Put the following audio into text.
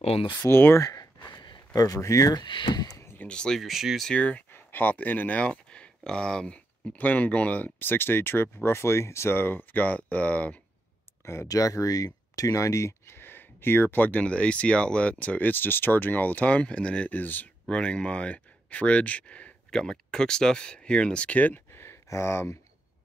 On the floor over here. You can just leave your shoes here, hop in and out. I'm planning on going a 6-day trip roughly, so I've got a Jackery 290 here plugged into the AC outlet, so it's just charging all the time, and then it is running my fridge. I've got my cook stuff here in this kit.